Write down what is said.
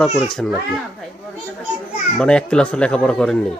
করেছেন নাকি? না ভাই, পড়াশোনা করিনি। মানে এক ক্লাসও লেখাপড়া করেননি?